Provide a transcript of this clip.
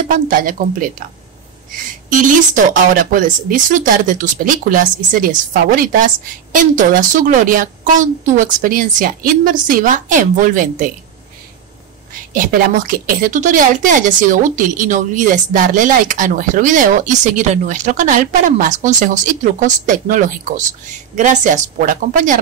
Pantalla completa. Y listo, ahora puedes disfrutar de tus películas y series favoritas en toda su gloria con tu experiencia inmersiva envolvente. Esperamos que este tutorial te haya sido útil y no olvides darle like a nuestro video y seguir a nuestro canal para más consejos y trucos tecnológicos. Gracias por acompañarnos.